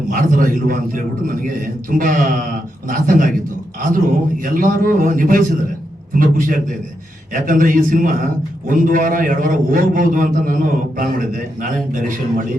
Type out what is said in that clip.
ಮಾಡ್ತಾರ ಇಲ್ವಾ ಅಂತ ಹೇಳ್ಬಿಟ್ಟು ನನಗೆ ತುಂಬ ಒಂದು ಆತಂಕ ಆಗಿತ್ತು. ಆದರೂ ಎಲ್ಲರೂ ನಿಭಾಯಿಸಿದ್ದಾರೆ. ತುಂಬ ಖುಷಿ ಆಗ್ತಾ ಇದೆ. ಯಾಕಂದರೆ ಈ ಸಿನಿಮಾ ಒಂದು ವಾರ 2 ವಾರ ಹೋಗ್ಬೋದು ಅಂತ ನಾನು ಪ್ಲಾನ್ ಮಾಡಿದ್ದೆ. ನಾನೇ ಡೈರೆಕ್ಷನ್ ಮಾಡಿ.